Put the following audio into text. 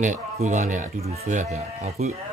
နဲ့ခွေးသွားနဲ့အတူတူဆွဲရဗျာ။အခု။